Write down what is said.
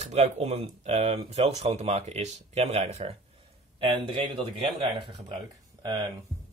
Gebruik om een velg schoon te maken is remreiniger. En de reden dat ik remreiniger gebruik,